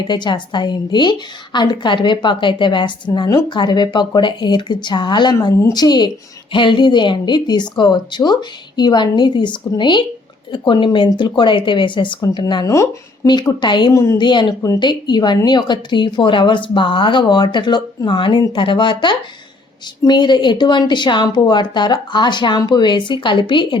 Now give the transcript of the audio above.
అయితే చేస్తాయండి. అండ్ కరివేపాకు అయితే వేస్తున్నాను. కరివేపాకు కూడా హెయిర్కి చాలా మంచి హెల్తీదే అండి, తీసుకోవచ్చు. ఇవన్నీ తీసుకుని కొన్ని మెంతులు కూడా అయితే వేసేసుకుంటున్నాను. మీకు టైం ఉంది అనుకుంటే ఇవన్నీ ఒక 3-4 అవర్స్ బాగా వాటర్లో నానిన తర్వాత మీరు ఎటువంటి షాంపూ వాడతారో ఆ షాంపూ వేసి కలిపి.